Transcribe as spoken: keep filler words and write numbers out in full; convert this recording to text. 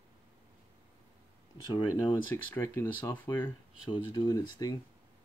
So right now it's extracting the software, so it's doing its thing.